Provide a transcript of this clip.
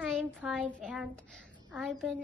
I'm 5 and I've been